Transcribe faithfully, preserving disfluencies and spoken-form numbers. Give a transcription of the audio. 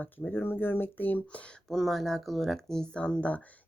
Mahkeme durumu görmekteyim. Bununla alakalı olarak Nisan'da